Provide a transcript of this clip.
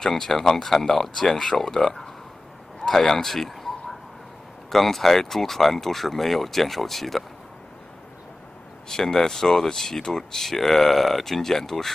正前方看到舰首的太阳旗，刚才诸船都是没有舰首旗的，现在所有的旗都军舰都是。